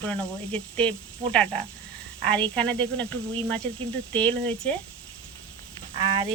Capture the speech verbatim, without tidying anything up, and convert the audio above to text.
করে নেবো, এই যে তে পোটাটা। আর এখানে দেখুন একটু রুই মাছের কিন্তু তেল হয়েছে। আর।